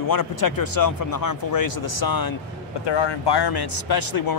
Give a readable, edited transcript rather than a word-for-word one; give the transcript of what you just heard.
We want to protect ourselves from the harmful rays of the sun, but there are environments, especially when